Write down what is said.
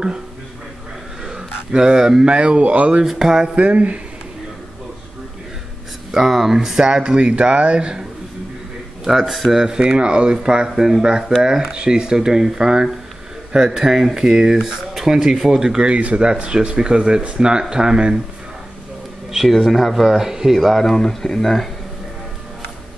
The male olive python sadly died. That's the female olive python back there. She's still doing fine. Her tank is 24 degrees, but that's just because it's night time and she doesn't have a heat light on in there.